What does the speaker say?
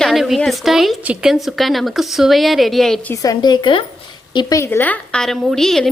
வீட்டு style chicken சுக்கா நமக்கு சுவையாக ரெடி ஆயிடுச்சு சண்டேக்கு. இப்போ இதில் அரை மூடி.